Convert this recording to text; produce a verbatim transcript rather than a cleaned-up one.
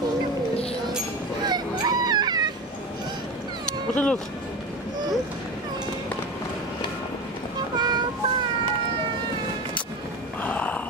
What's it look?